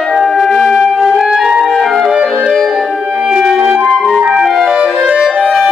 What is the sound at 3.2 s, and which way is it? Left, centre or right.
Music, centre.